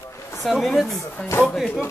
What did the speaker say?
Some minutes. Okay.